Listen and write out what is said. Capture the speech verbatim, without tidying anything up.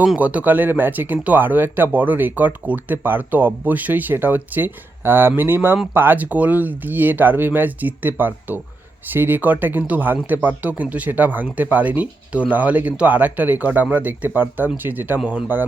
এবং গতকালের ম্যাচে কিন্তু আরও একটা বড় রেকর্ড করতে পারতো অবশ্যই, সেটা হচ্ছে মিনিমাম পাঁচ গোল দিয়ে ডার্বি ম্যাচ জিততে পারতো। সেই রেকর্ডটা কিন্তু ভাঙতে পারতো, কিন্তু সেটা ভাঙতে পারেনি। তো না হলে কিন্তু আর একটা রেকর্ড আমরা দেখতে পারতাম যে যেটা মোহনবাগান।